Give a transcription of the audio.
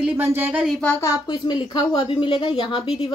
बन जाएगा। रीवा का आपको इसमें लिखा हुआ भी मिलेगा, यहाँ भी रीवा।